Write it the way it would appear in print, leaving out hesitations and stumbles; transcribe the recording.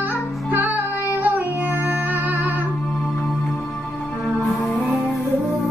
Hallelujah. Hallelujah.